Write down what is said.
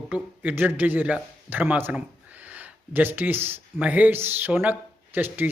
ఇరు జడ్జీల ధర్మాసనం. Justice Mahesh సోనక్, justice.